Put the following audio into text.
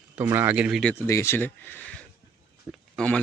তোমরা আগের ভিডিওতে দেখেছিলে আমার।